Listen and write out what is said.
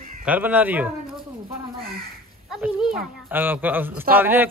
घर बना रही हो? अभी नहीं आया। उस्ताद ने।